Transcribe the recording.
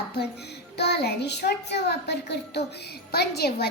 आपण टॉल आणि शॉर्टचा वापर करतो, पण जेव्हा